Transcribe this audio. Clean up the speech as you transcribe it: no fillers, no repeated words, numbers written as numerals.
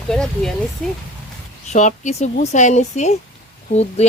করে ধুয়ে নিছি, সব কিছু গুছায় নিছি। খুদ।